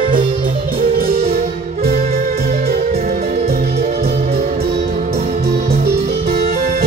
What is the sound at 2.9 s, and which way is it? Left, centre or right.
Music, right.